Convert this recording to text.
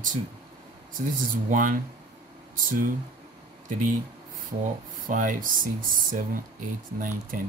2. So this is 1, 2, 3, 4, 5, 6, 7, 8, 9, 10.